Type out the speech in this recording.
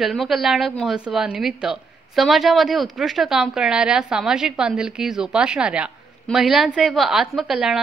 जन्मकल्याणक महोत्सवानिमित्त समाजामध्ये उत्कृष्ट काम करणाऱ्या, सामाजिक बांधिलकी जोपासणाऱ्या महिलांचे व आत्मकल्याणा.